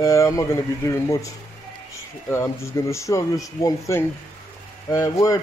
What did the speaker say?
I'm not going to be doing much. I'm just going to show you one thing. Where